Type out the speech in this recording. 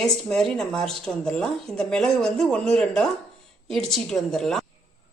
Paste மாதிரி நம்ம அரைச்சிட்டு வந்துடலாம். இந்த மிளகு வந்து 1 2 இடிச்சிட்டு வந்துடலாம்.